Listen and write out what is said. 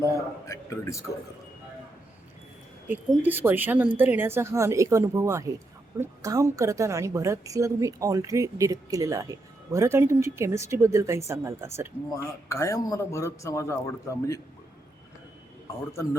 Actor डिस्कवर करतो. 29 वर्षानंतर येण्याचा हा एक अनुभव आहे, पण काम करताना आणि भरतला तुम्ही ऑलरेडी डिरेक्ट केलेलं आहे. भरत आणि तुमची केमिस्ट्रीबद्दल काही सांगाल का सर? कायम मला भरतचा माझा आवडता, म्हणजे आवडता.